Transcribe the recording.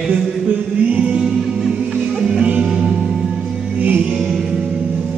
Te pedí.